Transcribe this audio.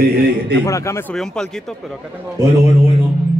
Por acá me subí un palquito, pero acá tengo... Bueno.